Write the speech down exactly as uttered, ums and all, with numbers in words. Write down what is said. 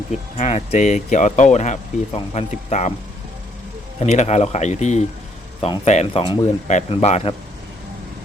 จุดห้า เจ เกียร์ออโต้นะฮะปี สองพันสิบสาม คันนี้ราคาเราขายอยู่ที่ สองแสนสองหมื่นแปดพัน บาทครับ